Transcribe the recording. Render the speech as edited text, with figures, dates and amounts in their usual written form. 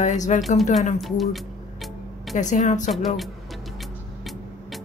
Guys, welcome to Anam Food. कैसे हैं आप सब लोग?